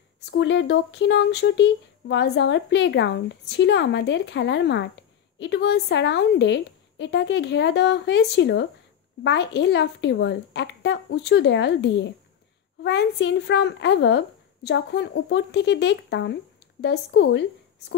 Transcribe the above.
স্কুলের দক্ষিণ অংশটি, was our playground, ছিল আমাদের খেলার মাঠ। ইট ওয়াজ সারাউন্ডেড, এটাকে ঘেরা দেওয়া হয়েছিল, by a lofty ওয়াল, একটা উঁচু দেওয়াল দিয়ে। When seen from above, যখন উপর থেকে দেখতাম, the school.